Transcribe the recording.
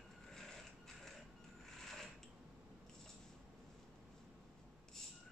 (no speech)